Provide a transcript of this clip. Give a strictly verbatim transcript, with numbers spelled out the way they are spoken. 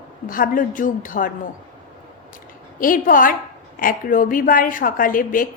ভাবল যুগ ধর্ম। এরপর এক রবিবার সকালে ব্রেক।